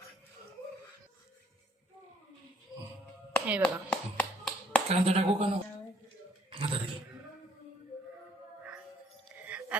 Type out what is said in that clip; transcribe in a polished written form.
हे बघा. कांदा टाकू का नको? आता घे.